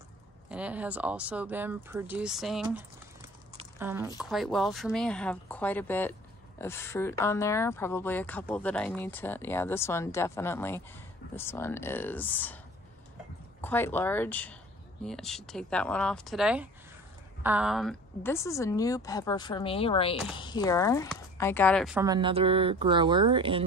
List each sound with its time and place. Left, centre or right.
0.5 s speech: centre
2.6 s a sound: centre
4.2 s speech: centre
13.6 s speech: centre
22.0 s speech: centre